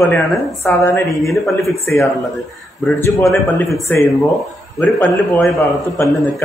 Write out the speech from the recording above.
പോലെയാണ് സാധാരണ രീതിയിൽ പല്ല് ഫിക്സ് ചെയ്യാറുള്ളത്. ബ്രിഡ്ജ് പോലെ പല്ല് ഫിക്സ് ചെയ്യുമ്പോൾ ഒരു പല്ല് പോയ ഭാഗത്ത് പല്ല് നിൽക്കാൻ.